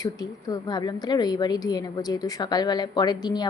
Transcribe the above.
ছুটি, তো ভাবলাম তাহলে রবিবারই ধুয়ে নেবো, যেহেতু সকালবেলায় পরের দিনই।